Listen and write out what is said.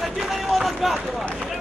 Иди на него накатывай!